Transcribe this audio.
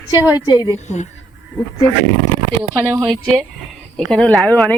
উচ্ছে হয়েছে, এই দেখুন উচ্ছে ওখানে হয়েছে, এখানে লাউয়ের অনেক।